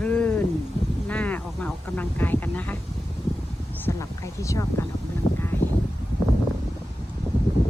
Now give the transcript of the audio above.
รื่นน่าออกมาออกกำลังกายกันนะคะ สำหรับใครที่ชอบการออกกำลังกาย